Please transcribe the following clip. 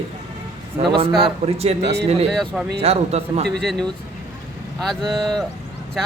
सर्वांना नमस्कार, परिचित असलेले मी मल्लय्या स्वामी, चार हुतात्मा. सत्यविजय न्यूज. आज 4.